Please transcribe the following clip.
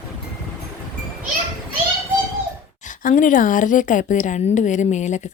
അങ്ങനെ ഒരു 6:30 ആയപ്പോൾ രണ്ടുപേരും മേലൊക്കെ.